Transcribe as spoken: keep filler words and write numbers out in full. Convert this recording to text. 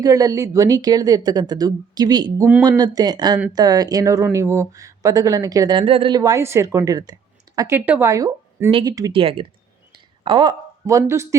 ಗಳಲ್ಲಿ ಧ್ವನಿ ಕೇಳದೆ ಇರ್ತಕ್ಕಂಥದ್ದು, ಕಿವಿ ಗುಮ್ಮನ್ನುತ್ತೆ ಅಂತ ಏನಾದ್ರು ನೀವು ಪದಗಳನ್ನು ಕೇಳಿದ್ರೆ, ಅಂದರೆ ಅದರಲ್ಲಿ ವಾಯು ಸೇರಿಕೊಂಡಿರುತ್ತೆ. ಆ ಕೆಟ್ಟ ವಾಯು ನೆಗೆಟಿವಿಟಿ ಆಗಿರುತ್ತೆ. ಆ ಒಂದು ಸ್ಥಿತಿ.